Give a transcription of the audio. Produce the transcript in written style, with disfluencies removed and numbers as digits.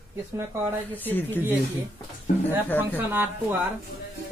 इसमें कह रहा है कि सिद्ध कीजिए कि f function R to R।